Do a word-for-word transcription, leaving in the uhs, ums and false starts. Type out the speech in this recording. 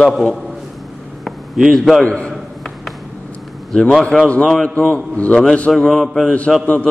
Сапо и избягах. Вземах аз знамето, занесах го на петдесятната.